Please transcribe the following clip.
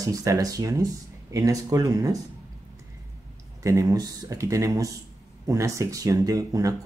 Instalaciones en las columnas, aquí tenemos una sección de una